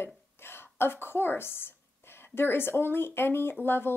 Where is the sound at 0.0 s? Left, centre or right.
Left.